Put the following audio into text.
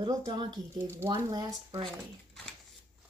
Little donkey gave one last bray.